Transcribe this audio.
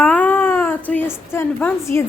A, tu jest ten van z.